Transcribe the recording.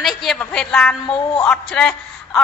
នេះជាប្រភេទឡានមូអត់ច្រេះ។